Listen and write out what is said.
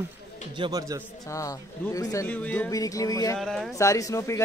जबरदस्त। हाँ, धूप भी निकली हुई है, सारी स्नो पिघल।